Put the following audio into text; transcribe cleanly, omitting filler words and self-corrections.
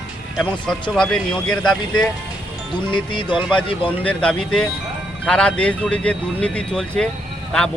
এবং স্বচ্ছভাবে নিয়োগের দাবিতে, দুর্নীতি দলবাজি বন্ধের দাবিতে সারা দেশ জুড়ে যে দুর্নীতি চলছে তা।